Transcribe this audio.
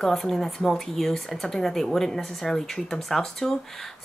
Something that's multi-use and something that they wouldn't necessarily treat themselves to.